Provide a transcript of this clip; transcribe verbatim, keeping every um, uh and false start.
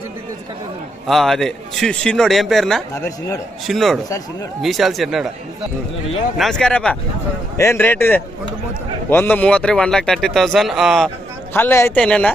అదే షి- చిన్నోడు ఏం పేరునా? నా పేరు చిన్నోడు. చిన్నోడు. సార్ చిన్నోడు. మీసాలు చిన్నోడు. ನಮಸ್ಕಾರಪ್ಪ, ಏನು ರೇಟ್ ಇದೆ? ಒಂದು ಮೂವತ್ತು, one lac thirty thousand. ಹಲ್ಲೆ ಐತೆ ಏನೇನ?